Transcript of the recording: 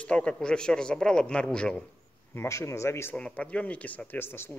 После того, как уже все разобрал, обнаружил, машина зависла на подъемнике, соответственно,